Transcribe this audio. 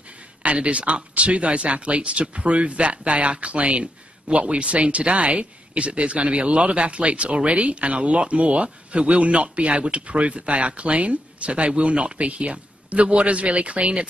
And it is up to those athletes to prove that they are clean. What we've seen today is that there's going to be a lot of athletes already and a lot more who will not be able to prove that they are clean, so they will not be here. The water's really clean. It's